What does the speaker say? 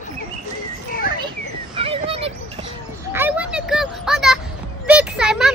I wanna go on the big side. Mommy.